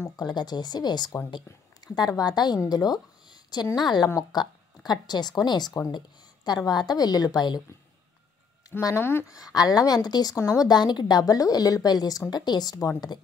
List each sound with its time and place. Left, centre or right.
0.2 s speech: left
2.0 s a woman's voice: left
3.7 s a woman's voice: left
8.9 s speech: left
9.3 s a woman's voice: left
10.7 s a woman's voice: left
12.3 s speech: left